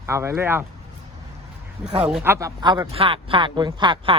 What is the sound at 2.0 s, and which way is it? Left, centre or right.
A man's voice, centre.